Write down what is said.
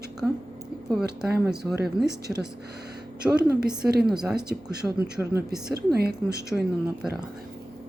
І повертаємось згори вниз через чорну бісерину, застібку, ще одну чорну бісерину, як ми щойно набирали.